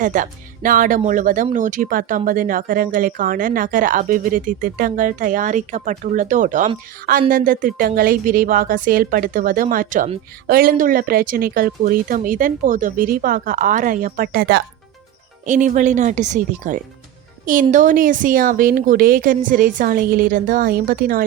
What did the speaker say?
நாடு முழுவதும் 119 நகரங்களுக்கான நகர அபிவிருத்தி திட்டங்கள் தயாரிக்கப்பட்டுள்ளதோடு அந்தந்த திட்டங்களை விரைவாக செயல்படுத்துவது மற்றும் எழுந்துள்ள பிரச்சினைகள் குறித்தும் இதன்போது விரிவாக ஆராயப்பட்டது. இனி வெளிநாட்டு செய்திகள். இந்தோனேசியாவின் குடேகன் சிறைச்சாலையில் இருந்து 54